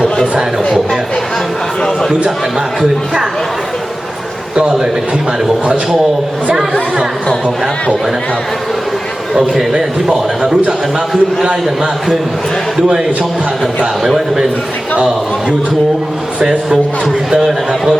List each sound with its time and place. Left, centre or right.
5.6 s a man's voice: right
9.7 s a man's voice: centre